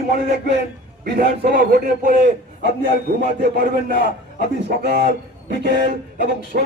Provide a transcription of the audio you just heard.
মনে রাখবেন, বিধানসভা ভোটের পরে আপনি আর ঘুমাতে পারবেন না। আপনি সকাল, বিকেল এবং।